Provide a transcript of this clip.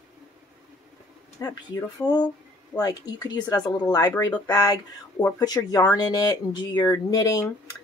Isn't that beautiful? Like, you could use it as a little library book bag or put your yarn in it and do your knitting.